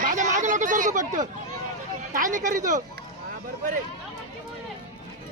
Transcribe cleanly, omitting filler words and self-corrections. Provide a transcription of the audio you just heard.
माझ्या मागे नको सरकू फक्त. काय नाही करीत. बरोबर आहे.